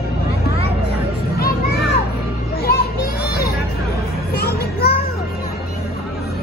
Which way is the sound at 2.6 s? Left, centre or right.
Left.